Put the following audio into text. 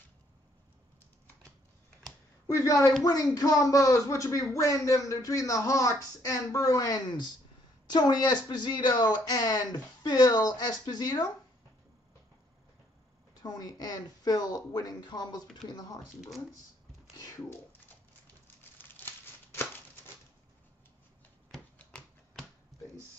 We've got a winning combos, which will be random between the Hawks and Bruins. Tony Esposito and Phil Esposito. Tony and Phil winning combos between the Hawks and Bruins. Cool. Base.